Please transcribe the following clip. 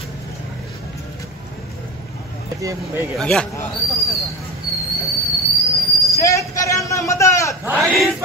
शेतकऱ्यांना मदत.